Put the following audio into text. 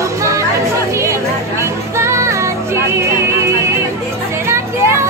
Invadir. Será que eu